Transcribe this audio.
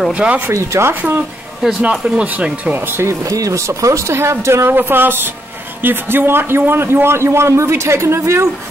Joshua has not been listening to us. He was supposed to have dinner with us. You want a movie taken of you?